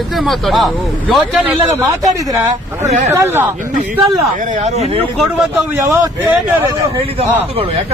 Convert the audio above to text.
ಮಾತಾಡಿ. ಯೋಚನೆ ಇಲ್ಲದೆ ಮಾತಾಡಿದ್ರೆ ಇಷ್ಟಲ್ಲ, ಇಷ್ಟಲ್ಲ, ಬೇರೆ ಯಾರೋ ಇನ್ನು ಕೊಡುವಂತ ವ್ಯವಸ್ಥೆ ಬೇರೆ ಇದೆ. ಹೇಳಿದ ಮಾತುಗಳು. ಯಾಕಂದ್ರೆ.